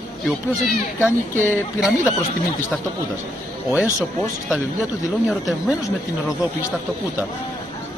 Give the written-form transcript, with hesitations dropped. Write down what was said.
Ο οποίος έχει κάνει και πυραμίδα προς τιμή της Σταχτοπούτας. Ο Αίσωπος στα βιβλία του δηλώνει ερωτευμένος με την Ροδόπη Σταχτοπούτα.